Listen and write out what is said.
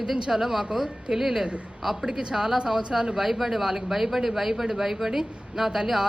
విధించాలో మాకు తెలియలేదు. అప్పటికి చాలా సంవత్సరాలు భయపడి, వాళ్ళకి భయపడి భయపడి భయపడి నా తల్లి.